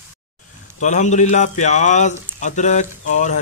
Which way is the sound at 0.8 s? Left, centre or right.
Centre.